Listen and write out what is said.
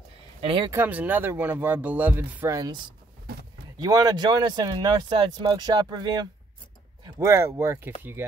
And here comes another one of our beloved friends. You want to join us in a Northside Smoke Shop review? We're at work if you guys.